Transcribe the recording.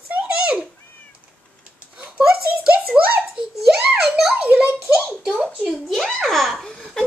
Excited! Horsies, guess what? Yeah, I know you like cake, don't you? Yeah! I'm